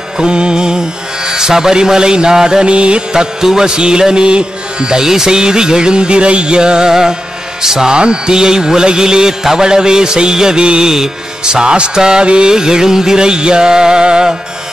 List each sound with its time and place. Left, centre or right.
0.2 s mantra: right